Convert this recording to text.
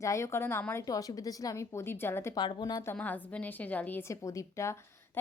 যাই হোক, কারণ আমার একটু অসুবিধা ছিল, আমি প্রদীপ জ্বালাতে পারবো না, তো আমার হাজব্যান্ড এসে জ্বালিয়েছে প্রদীপটা। তাই।